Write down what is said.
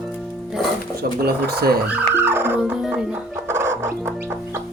দেখো। সবগুলা ফুটছে? বলতে পারি না।